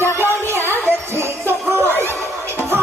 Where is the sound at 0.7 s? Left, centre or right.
Right.